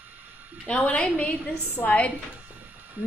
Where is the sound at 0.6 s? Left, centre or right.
Left.